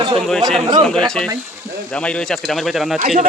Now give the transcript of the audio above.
রুস্তম রয়েছে, মুসলাম রয়েছে, জামাই রয়েছে। আজকে জামাইয়ের বাড়িতে রান্না হচ্ছে।